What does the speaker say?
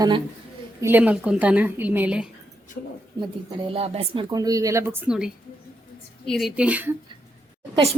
ಇಲ್ಲೇ ಮಲ್ಕೊಂತಾನ ಇಲ್ಲಿ ಮೇಲೆ. ಮತ್ತು ಈ ಕಡೆ ಎಲ್ಲ ಅಭ್ಯಾಸ ಮಾಡ್ಕೊಂಡು ಇವೆಲ್ಲ ಬುಕ್ಸ್ ನೋಡಿ ಈ ರೀತಿ.